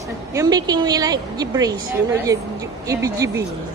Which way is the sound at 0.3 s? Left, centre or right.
Centre.